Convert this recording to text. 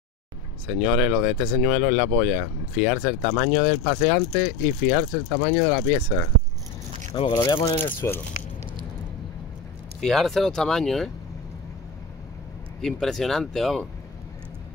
Señores, lo de este señuelo es la polla. Fijarse el tamaño del paseante y fijarse el tamaño de la pieza. Vamos, que lo voy a poner en el suelo. Fijarse los tamaños, ¿eh? Impresionante, vamos.